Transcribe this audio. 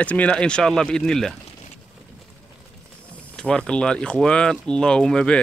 الاثمنه ان شاء الله بإذن الله. تبارك الله الاخوان، اللهم بارك.